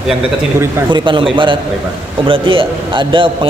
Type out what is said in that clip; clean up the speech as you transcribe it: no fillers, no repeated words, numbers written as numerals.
Yang dekat sini. Kuripan. Kuripan Lombok Barat. Kuripan. Oh, berarti ada.